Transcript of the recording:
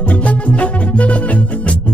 (no speech)